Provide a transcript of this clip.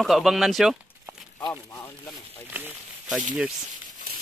Kaubang Nansyo? Ah, mamaon sila mga 5 years. 5 years.